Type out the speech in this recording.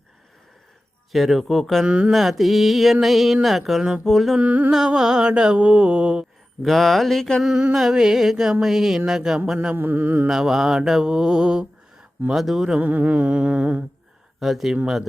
చెరుకు కన్న తీయనైన కనుపులున్నవాడవు, గాలి కన్న వేగమైన గమనమున్నవాడవు, మధురం అతి మధు.